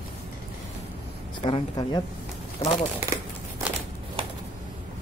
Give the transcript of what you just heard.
Sekarang kita lihat knalpotnya.